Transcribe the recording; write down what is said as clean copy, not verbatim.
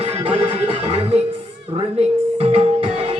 Remix, Remix.